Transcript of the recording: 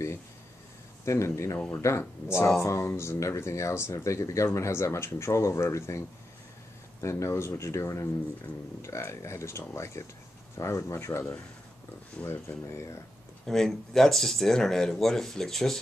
Be, then, you know, we're done. And cell phones and everything else. And if the government has that much control over everything and knows what you're doing, and I just don't like it. So I would much rather live in a... I mean, that's just the internet. What if electricity?